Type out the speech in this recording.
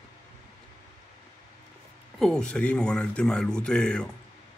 Oh, seguimos con el tema del buteo.